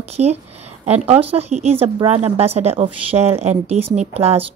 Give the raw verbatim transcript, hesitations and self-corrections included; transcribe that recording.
And also he is a brand ambassador of Shell and Disney Plus.